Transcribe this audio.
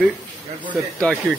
സെറ്റാക്കി.